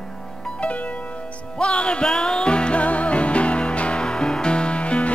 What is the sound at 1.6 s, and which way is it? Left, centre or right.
Music, left.